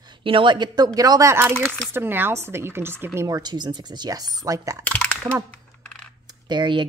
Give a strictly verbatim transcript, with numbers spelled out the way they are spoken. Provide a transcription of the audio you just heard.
You know what? Get the, get all that out of your system now so that you can just give me more twos and sixes. Yes, like that. Come on. There you